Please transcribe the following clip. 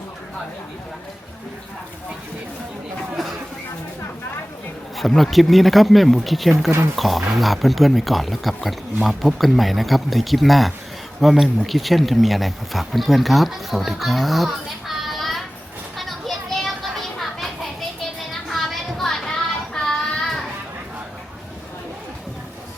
สำหรับคลิปนี้นะครับแม่หมูคิทเช่นก็ต้องขอลาเพื่อนๆไปก่อนแล้วกลับกันมาพบกันใหม่นะครับในคลิปหน้าว่าแม่หมูคิทเช่นจะมีอะไรมาฝากเพื่อนๆครับ สวัสดีครับ ไหมคะ ขนมเทียนแก้วก็มีค่ะแป้งแผ่นไส้เค็มเลยนะคะแม่ดูก่อนได้ค่ะ